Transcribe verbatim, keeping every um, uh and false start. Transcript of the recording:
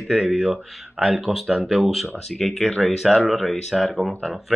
Debido al constante uso. Así que hay que revisarlo, revisar cómo están los frenos.